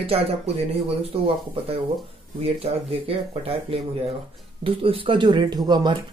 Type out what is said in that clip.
Charge आपको देना ही होगा दोस्तों, वो आपको पता ही होगा, वियर चार्ज देके आपका टायर क्लेम हो जाएगा। दोस्तों इसका जो रेट होगा हमारे।